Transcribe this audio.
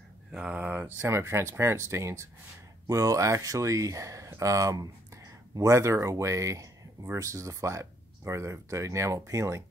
Semi-transparent stains will actually weather away versus the flat or the enamel peeling.